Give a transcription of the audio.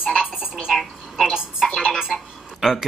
So that's the system reserved. They're just stuff you don't gotta mess with. Okay.